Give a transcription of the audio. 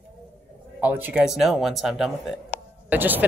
I'll let you guys know once I'm done with it. I just finished.